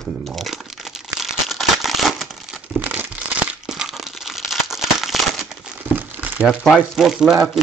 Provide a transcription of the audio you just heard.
Open them all. You have 5 spots left.